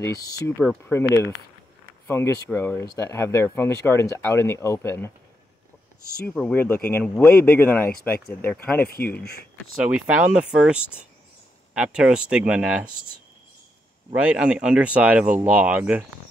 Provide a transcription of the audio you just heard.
These super primitive fungus growers that have their fungus gardens out in the open. Super weird looking and way bigger than I expected. They're kind of huge. So we found the first Apterostigma nest right on the underside of a log.